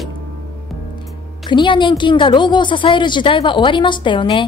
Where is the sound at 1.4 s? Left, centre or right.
Centre.